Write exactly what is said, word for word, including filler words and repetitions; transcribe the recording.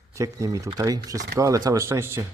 Cieknie mi tutaj wszystko, ale całe szczęście.